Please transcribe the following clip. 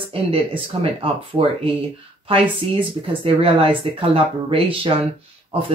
Ending is coming up for a Pisces because they realize the collaboration of the